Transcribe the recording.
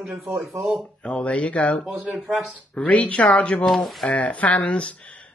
144. Oh, there you go. Wasn't impressed. Rechargeable fans.